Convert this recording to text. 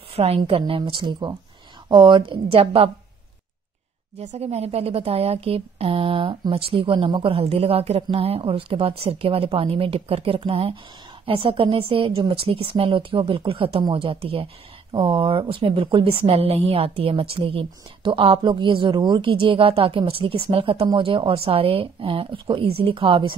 Frying करना है मछली को। और जब आप, जैसा कि मैंने पहले बताया कि मछली को नमक और हल्दी लगा के रखना है और उसके बाद सिरके वाले पानी में डिप करके रखना है। ऐसा करने से जो मछली की स्मेल होती है वो बिल्कुल ख़त्म हो जाती है और उसमें बिल्कुल भी स्मेल नहीं आती है मछली की। तो आप लोग ये ज़रूर कीजिएगा ताकि मछली की स्मेल ख़त्म हो जाए और सारे उसको ईज़िली खा भी।